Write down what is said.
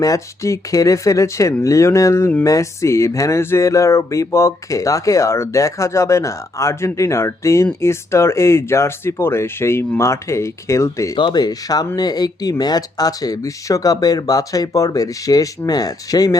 ম্যাচটি খেলে ফেলেছেন লিওনেল মেসি ভেনেজুয়েলার বিপক্ষে। তাকে আর দেখা যাবে না আর্জেন্টিনার 3 স্টার এই জার্সি পরে সেই মাঠে খেলতে। তবে সামনে একটি ম্যাচ আছে, বিশ্বকাপের বাছাই পর্বের শেষ ম্যাচ। সেই